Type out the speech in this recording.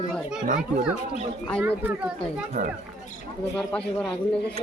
নাম কি ওদের? আইনুদ্দিন কোথায়। হ্যাঁ। ওদের ঘর পাশে ঘর আগুন লেগেছে।